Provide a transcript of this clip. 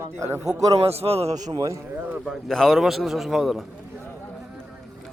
আরে ফুকুর মাছ পাওয়া যায় সবসময়, হাওড় মাছ কিন্তু সবসময় পাওয়া যায় না।